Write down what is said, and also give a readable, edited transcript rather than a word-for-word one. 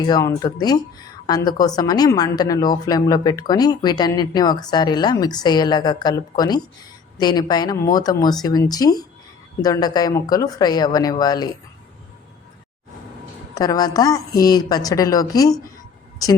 ఉంటుంది. అందుకోసమని మంటను లో ఫ్లేమ్లో పెట్టుకొని వీటన్నిటిని ఒకసారి ఇలా మిక్స్ అయ్యేలాగా కలుపుకొని దీనిపైన మూత మూసి ఉంచి దొండకాయ ముక్కలు ఫ్రై అవ్వనివ్వాలి. తర్వాత ఈ పచ్చడిలోకి.